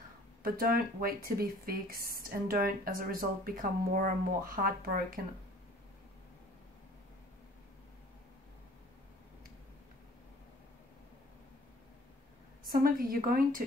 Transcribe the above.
But don't wait to be fixed, and don't, as a result, become more and more heartbroken. Some of you, you're going to